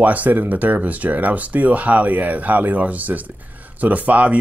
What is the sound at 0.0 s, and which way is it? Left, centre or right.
Speech, right.